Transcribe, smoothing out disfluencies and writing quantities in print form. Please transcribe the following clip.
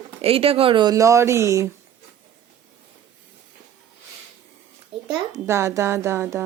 এইটা করো, লরি। এটা। দা দা দা দা।